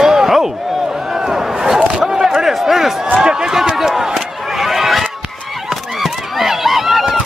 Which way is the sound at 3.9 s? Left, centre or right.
Centre.